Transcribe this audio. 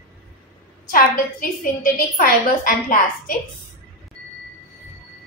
Chapter 3, Synthetic Fibers and Plastics.